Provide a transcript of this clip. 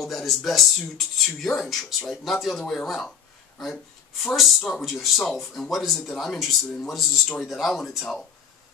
That is best suited to your interests, right? Not the other way around, right? First, start with yourself and what is it that I'm interested in? What is the story that I want to tell?